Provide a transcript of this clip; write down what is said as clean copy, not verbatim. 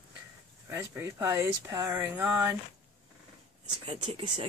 Raspberry Pi is powering on. It's gonna take a second.